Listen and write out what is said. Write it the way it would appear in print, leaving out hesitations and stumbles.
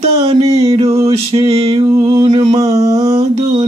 সে উন্মাদনা।